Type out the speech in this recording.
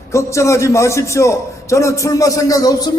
걱정하지 마십시오. 저는 출마 생각 없습니다.